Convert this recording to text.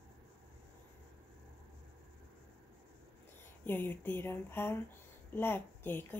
Yog yus tig rau phab left ces koj.